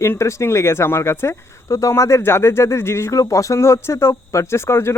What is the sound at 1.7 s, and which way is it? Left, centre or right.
Speech, left.